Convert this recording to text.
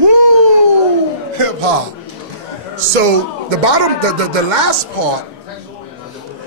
Woo! Hip hop. So the bottom, the last part.